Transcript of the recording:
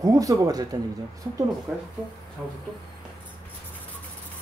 고급 서버가 들었다는 얘기죠. 속도는 볼까요? 속도? 좌우 속도?